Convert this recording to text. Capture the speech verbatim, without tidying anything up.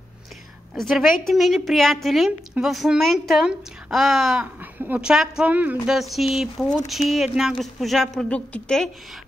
Здравейте, мили приятели! В момента а, очаквам да си получи една госпожа продуктите.